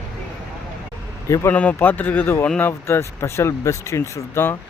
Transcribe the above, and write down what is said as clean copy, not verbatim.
இப்போ நம்ம பார்த்துருக்கிறது one of the special best institute தான்.